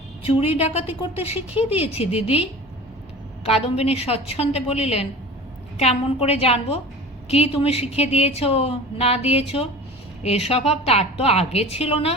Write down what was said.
চুরি ডাকাতি করতে শিখিয়ে দিয়েছি দিদি? কাদম্বিনী স্বচ্ছন্দে বলিলেন, কেমন করে জানবো কি তুমি শিখিয়ে দিয়েছ না দিয়েছ? এ স্বভাব তার তো আগে ছিল না।